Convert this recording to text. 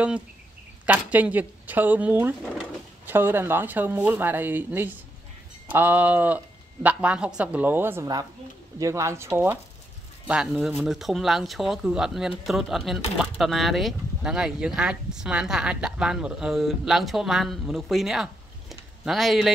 ងកាត់ចេញជាឈើមូលឈើតែម្ដងឈើមូលបាទហើយនេះអឺដាក់បាន60គីឡូសម្រាប់យើងឡើងឈរបាទមនុស្សធំឡើងឈរគឺអត់មានត្រុតអត់មានបាក់តណាទេហ្នឹងហើយយើងអាចស្មានថាអាចដាក់បានឡើងឈរបានមនុស្ស2នាក់ហ្នឹងហើយ។